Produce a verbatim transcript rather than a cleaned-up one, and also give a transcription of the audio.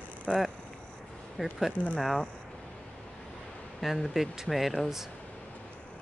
But they're putting them out. And the big tomatoes.